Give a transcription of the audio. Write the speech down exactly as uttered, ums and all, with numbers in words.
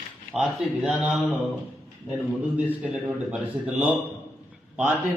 Party విధానాలను నేను ముందుకు తీసుకెళ్లేటువంటి పరిస్థితుల్లో పార్టీ.